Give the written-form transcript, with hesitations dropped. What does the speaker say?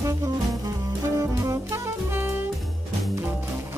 (no speech)